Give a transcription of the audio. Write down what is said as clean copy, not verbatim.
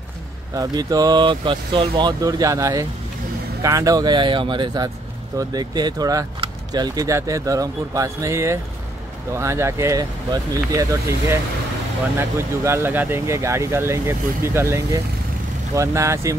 अभी तो कसोल बहुत दूर जाना है, कांड हो गया है हमारे साथ। तो देखते हैं थोड़ा चल के जाते हैं, धर्मपुर पास में ही है, तो वहाँ जाके बस मिलती है तो ठीक है, वरना कुछ जुगाड़ लगा देंगे, गाड़ी कर लेंगे, कुछ भी कर लेंगे, वरना।